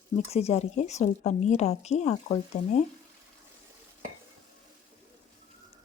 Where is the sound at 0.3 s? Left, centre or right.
Left.